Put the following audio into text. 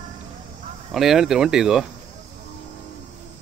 ಅಣ್ಣ ಏನು ಹೇಳ್ತೀರ ಒಂಟಿ ಇದು?